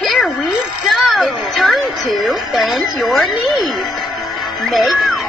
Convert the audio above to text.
Here we go! It's time to bend your knees. Make